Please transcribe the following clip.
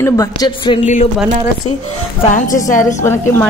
Budget ఫ్రెండ్లీలో Banarasi fancy saris మనకి.